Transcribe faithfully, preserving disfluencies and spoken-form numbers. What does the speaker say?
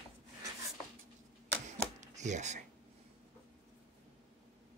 Y así.